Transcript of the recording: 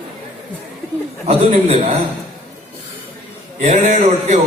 ಅದು ನಿಮ್ದೇನಾ? ಎರಡೆರಡು ಒಟ್ಟಿಗೆ.